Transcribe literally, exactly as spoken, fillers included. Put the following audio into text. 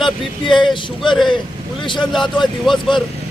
BP आहे, sugar आहे, pollution जातो आहे दिवसभर.